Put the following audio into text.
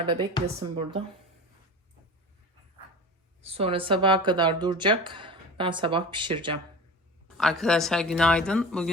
Da beklesin burada. Sonra sabaha kadar duracak. Ben sabah pişireceğim. Arkadaşlar günaydın. Bugün